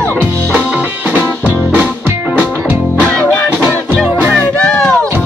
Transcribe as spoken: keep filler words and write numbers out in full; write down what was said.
I want you to right now.